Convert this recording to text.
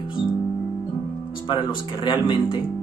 Es para los que realmente